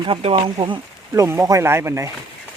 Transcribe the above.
ครับแต่ว่าของผมล่มบ่ค่อยหลายปานใด